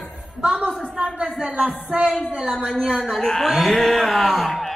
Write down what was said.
Vamos a estar desde las 6 de la mañana. Les voy a decir.